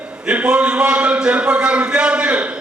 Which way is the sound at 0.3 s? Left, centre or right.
Centre.